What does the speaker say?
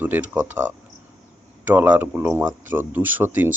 দূরের কথা, ট্রলারগুলো মাত্র 200-300।